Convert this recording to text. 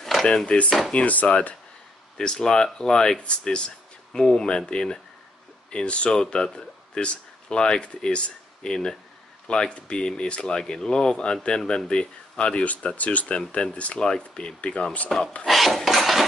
Then this inside, this lights this movement in so that this light is in light beam is like in low, and then when we adjust that system, then this light beam becomes up.